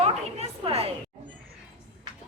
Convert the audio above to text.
Walking this way.